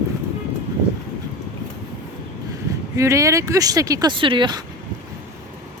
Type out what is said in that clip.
Yürüyerek 3 dakika sürüyor.